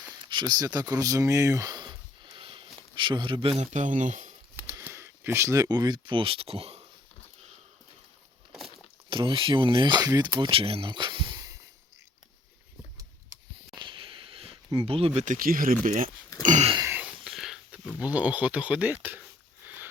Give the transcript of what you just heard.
Щось я так розумію, що гриби, напевно, пішли у відпустку. Трохи у них відпочинок. Були би такі гриби, то би було охота ходити.